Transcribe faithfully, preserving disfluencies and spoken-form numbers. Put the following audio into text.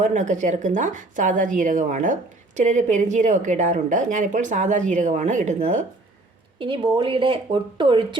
തോരനൊക്കെ ചേർക്കുന്ന സാദാ ജീരകമാണ്. ചിലർ പെരുംജീരകമൊക്കെ ഇടാറുണ്ട്. ഞാനിപ്പോൾ സാദാ ജീരകമാണ് ഇടുന്നത്. ഇനി ബോളിയുടെ ഒട്ടും ഒഴിച്ചു.